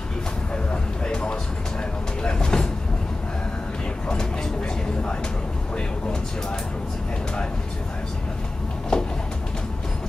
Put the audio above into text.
If BMI's comes down on the 11th, it'll probably be towards the end of April, but it'll run till April, end of April 2011.